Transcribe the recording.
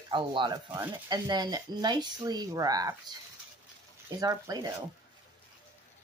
A lot of fun. And then nicely wrapped is our Play-Doh.